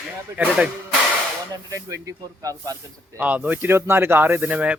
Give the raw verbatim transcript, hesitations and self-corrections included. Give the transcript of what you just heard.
At a time. One hundred and twenty four car park कर सकते हैं। ആ, നൂറ്റി ഇരുപത്തിനാല് കാർ ഇതിന്.